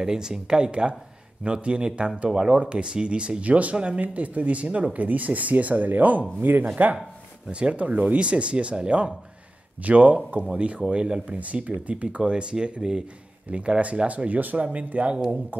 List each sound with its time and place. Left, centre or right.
0.0 s speech: centre; by 6.6 s right
7.5 s speech: right